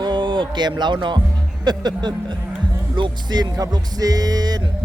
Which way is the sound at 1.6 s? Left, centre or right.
Right.